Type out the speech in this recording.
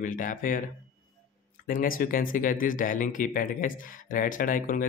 Will tap here. Then guys, you can see guys this dialing keypad guys, right side icon guys.